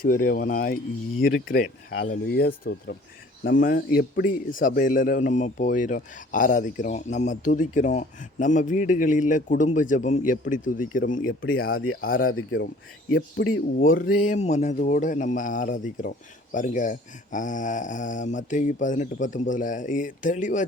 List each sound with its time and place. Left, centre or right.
0.0 s speech: left
12.4 s speech: left
13.7 s speech: left